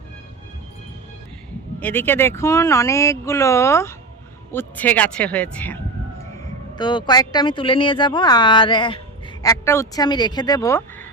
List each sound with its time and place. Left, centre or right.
1.8 s speech: centre
6.7 s speech: centre